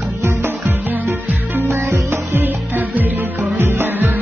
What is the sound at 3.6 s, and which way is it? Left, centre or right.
Music, right.